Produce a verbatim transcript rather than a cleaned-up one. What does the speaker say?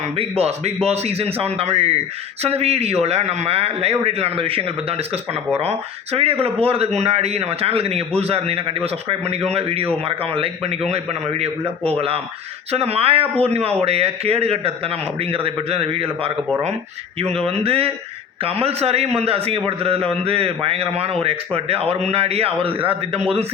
Bigg Boss Bigg Boss season seven Tamil. So அந்த வீடியோவில் நம்ம லைவ் அப்டேட்டில் நடந்த விஷயங்கள் பற்றி தான் டிஸ்கஸ் பண்ண போகிறோம். ஸோ வீடியோக்குள்ளே போகிறதுக்கு முன்னாடி நம்ம சேனலுக்கு நீங்கள் புதுசாக இருந்தீங்கன்னா கண்டிப்பாக சப்ஸ்கிரைப் பண்ணிக்கோங்க, வீடியோ மறக்காமல் லைக் பண்ணிக்கோங்க. இப்போ நம்ம வீடியோக்குள்ளே போகலாம். ஸோ இந்த மாயா பூர்ணிமாவுடைய கேடுகட்டத்தனம் அப்படிங்கிறதை பற்றி தான் இந்த வீடியோவில் பார்க்க போகிறோம். இவங்க வந்து கமல் சாரையும் வந்து அசிங்கப்படுத்துறதுல வந்து பயங்கரமான ஒரு எக்ஸ்பர்ட்டு. அவர் முன்னாடியே அவர் ஏதாவது திட்டும் போதும்.